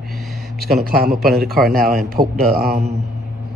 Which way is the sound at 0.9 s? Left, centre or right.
Right.